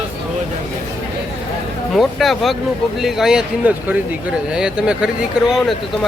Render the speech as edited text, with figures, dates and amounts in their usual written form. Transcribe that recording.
મોટા ભાગનું પબ્લિક અહીંયાથી જ ખરીદી કરે છે. અહીંયા તમે ખરીદી કરવા આવો ને તો તમારે.